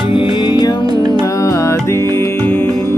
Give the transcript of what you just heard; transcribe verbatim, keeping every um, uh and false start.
ఉన్నది.